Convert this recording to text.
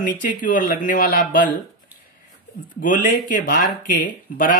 नीचे की ओर लगने वाला बल गोले के भार के बराबर।